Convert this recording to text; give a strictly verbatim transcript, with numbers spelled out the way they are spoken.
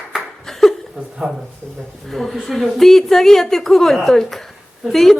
Поздравив себе. Поки що я Ти і царі, а ти король тільки. Ти.